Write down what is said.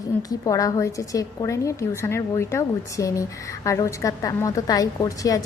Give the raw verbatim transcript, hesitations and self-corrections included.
কী পড়া হয়েছে চেক করে নিয়ে টিউশনের বইটাও গুছিয়ে নিই। আর রোজকার মতো তাই করছি আজ।